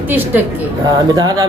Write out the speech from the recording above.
30%. हा, आम्ही 10-10.